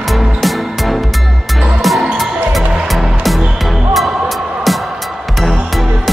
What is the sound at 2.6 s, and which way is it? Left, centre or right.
Music, right.